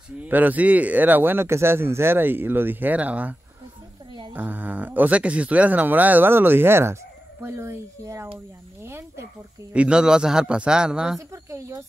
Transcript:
Pero sí, era bueno que sea sincera y lo dijera, va. Pues sí, pero ya dije. Ajá. O sea que si estuvieras enamorada de Eduardo, lo dijeras. Pues lo dijera, obviamente, porque yo... Y no lo vas a dejar pasar, va. Pues sí, porque yo